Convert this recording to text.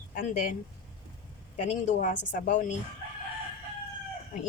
And then kaning duha sa sabaw ni. Ang